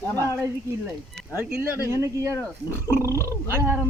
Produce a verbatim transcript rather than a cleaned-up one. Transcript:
আড়াইছি কিল্লাই। আর কিল্লা। এখানে কি আর?